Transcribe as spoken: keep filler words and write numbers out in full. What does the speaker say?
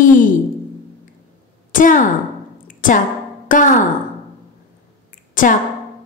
Cha, chakka, chakka.